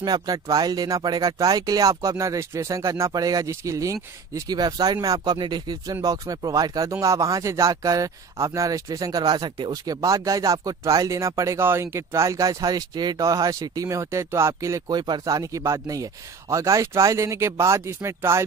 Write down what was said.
में अपना ट्रायल देना पड़ेगा। ट्रायल के लिए आपको अपना रजिस्ट्रेशन करना पड़ेगा, जिसकी लिंक, जिसकी वेबसाइट मैं आपको अपने डिस्क्रिप्शन बॉक्स में प्रोवाइड कर दूंगा। आप वहां से जाकर अपना रजिस्ट्रेशन करवा सकते हैं। उसके बाद गाइज आपको ट्रायल देना पड़ेगा और इनके ट्रायल गाइज हर स्टेट और हर सिटी में होते हैं, तो आपके लिए कोई परेशानी की बात नहीं है। और गाइज ट्रायल देने के बाद इसमें ट्रायल